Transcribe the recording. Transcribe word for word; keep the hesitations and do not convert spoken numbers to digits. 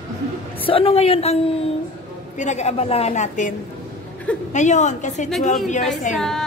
So ano ngayon ang pinag-aabalahan natin? Ngayon, kasi twelve years ngayon.